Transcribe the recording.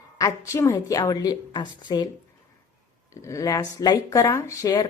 आजची माहिती आवडली असेल लाईक करा, शेअर.